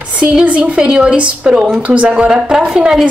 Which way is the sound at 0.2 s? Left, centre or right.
Right.